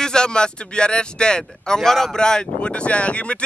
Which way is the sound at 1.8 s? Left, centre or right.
Centre.